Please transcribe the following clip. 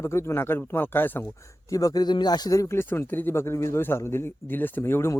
बकरी तुम्ही आकाश, तुम्हाला काय सांगू, ती बकरी जर मी अशी जरी विकली असती म्हणे, तरी ती बकरी 20-22 हजार दिली दिली असती. म्हणजे एवढी मोठी.